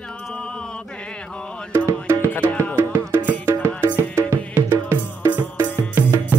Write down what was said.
खत्म।